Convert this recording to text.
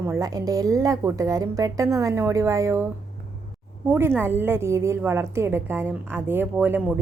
എന്റെ എല്ലാ കൂട്ടുകാരും പെട്ടെന്ന് തന്നെ ഓടിവായോ. മുടി നല്ല രീതിയിൽ വളർത്തിയെടുക്കാനും അതേപോലെ മുടി.